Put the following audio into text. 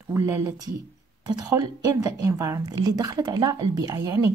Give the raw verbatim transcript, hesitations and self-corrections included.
ولا التي تدخل in the environment، اللي دخلت على البيئة. يعني.